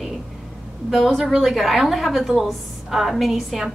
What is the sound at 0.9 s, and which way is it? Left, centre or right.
A woman's voice, centre.